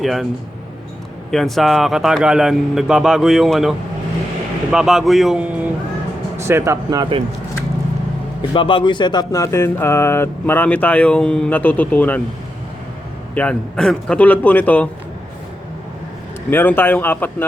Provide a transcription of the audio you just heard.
Yan. Yan, sa katagalan, nagbabago yung setup natin. Nagbabago yung setup natin at marami tayong natututunan. Yan. Katulad po nito, meron tayong apat na